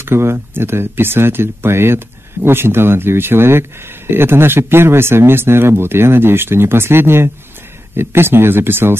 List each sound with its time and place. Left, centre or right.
0.0 s speech: right